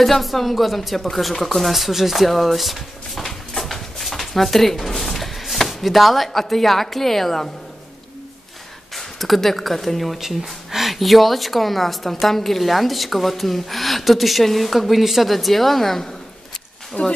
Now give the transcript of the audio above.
Пойдем с Новым годом тебе покажу, как у нас уже сделалось. Смотри. Видала? Это я клеила. Только дека какая-то не очень. Елочка у нас там, там гирляндочка, вот он. Тут еще не, как бы не все доделано. Вот.